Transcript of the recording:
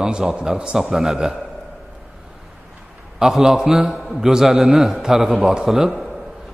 Zotlar hisoblanadi. Axloqni go'zalini targ'ibot qilib.